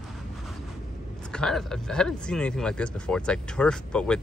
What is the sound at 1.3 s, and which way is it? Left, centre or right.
Speech, centre.